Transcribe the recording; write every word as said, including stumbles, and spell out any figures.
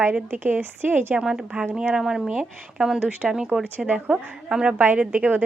বাইরের দিকে এসেছি। এই যে আমার ভাগ্নি আর আমার মেয়ে কেমন দুষ্টামি করছে দেখো। আমরা বাইরের দিকে ওদের।